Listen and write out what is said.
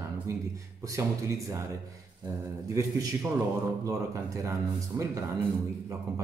Quindi possiamo utilizzare, divertirci con loro, loro canteranno insomma il brano e noi lo accompagniamo.